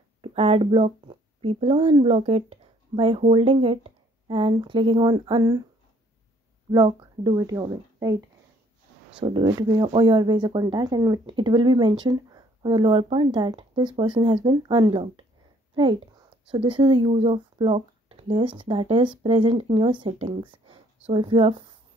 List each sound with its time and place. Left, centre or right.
0.2 s speech: right
6.7 s speech: centre
9.2 s speech: centre